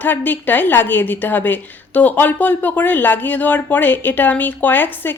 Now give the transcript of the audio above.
মাথার দিকটায় লাগিয়ে দিতে হবে। তো অল্প অল্প করে লাগিয়ে দেওয়ার পরে এটা আমি কয়েক সেকেন্ড।